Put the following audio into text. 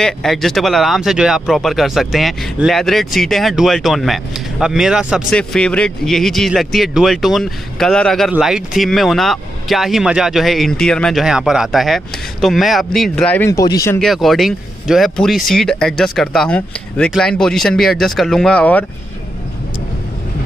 Adjustable आराम से जो है आप प्रॉपर कर सकते हैं। लेदरेट सीटें हैं डुअल टोन में। अब मेरा सबसे फेवरेट यही चीज़ लगती है dual tone colour, अगर लाइट थीम में होना, क्या ही मज़ा जो है इंटीरियर में जो है यहाँ पर आता है। तो मैं अपनी ड्राइविंग पोजीशन के अकॉर्डिंग जो है पूरी सीट एडजस्ट करता हूँ, रिक्लाइन पोजीशन भी एडजस्ट कर लूँगा और।